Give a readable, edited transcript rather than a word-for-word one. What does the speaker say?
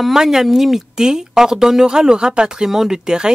Magnanimité ordonnera le rapatriement de terrain.